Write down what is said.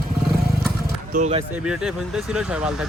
তো গাইস, এই ভিডিওটা এই পর্যন্ত ছিল। সবাই ভালো থাকবেন।